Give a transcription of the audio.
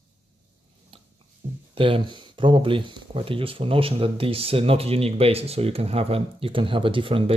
The probably quite a useful notion that this not unique basis, so you can have a different